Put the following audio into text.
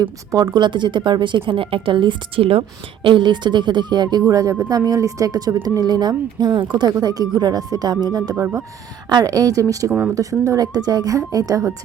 স্পটগুলোতে যেতে পারবে সেখানে একটা লিস্ট ছিল, এই লিস্ট দেখে দেখে আর কি ঘোরা যাবে। তো আমিও লিস্টে একটা ছবি তুলে নিলাম, হ্যাঁ কোথায় কোথায় কি ঘোরার আছে এটা আমিও জানতে পারবো। আর এই যে মিষ্টি কুমড়ার মতো সুন্দর একটা জায়গা, এটা হচ্ছে।